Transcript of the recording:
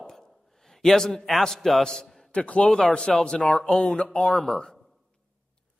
He hasn't asked us to clothe ourselves in our own armor.